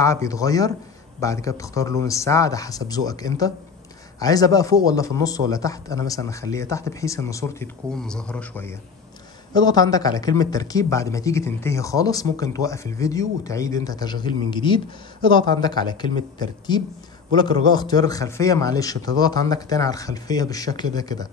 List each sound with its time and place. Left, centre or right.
0.0 s speech: centre